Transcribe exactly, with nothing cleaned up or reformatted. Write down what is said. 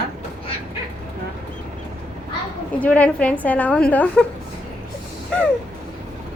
ఇది చూడండి ఫ్రెండ్స్ ఎలా ఉందో.